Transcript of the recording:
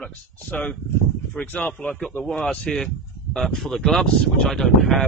So, for example, I've got the wires here for the gloves, which I don't have.